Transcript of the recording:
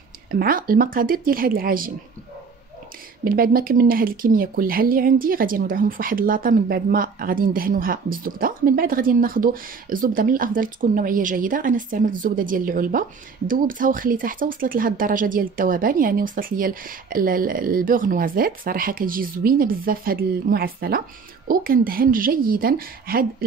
مع المقادير ديال هاد العجين. من بعد ما كملنا هاد الكمية كلها اللي عندي غادي نوضعهم في واحد اللاطه. من بعد ما غادي ندهنوها بالزبده، من بعد غادي ناخذوا الزبدة، من الأفضل تكون نوعية جيدة. أنا استعملت الزبدة ديال العلبة، ذوبتها وخليتها حتى وصلت لهاد الدرجة ديال الذوبان، يعني وصلت ليا ال beurre noisette. صراحة كتجي زوينة بزاف هاد المعسله. وكندهن جيدا هاد.